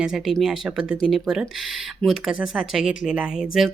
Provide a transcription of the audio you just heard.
मी अशा पद्धतीने परत मोदकाचा साचा घेतलेला आहे. जर